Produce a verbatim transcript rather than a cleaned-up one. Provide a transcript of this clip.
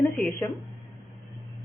ശേഷം.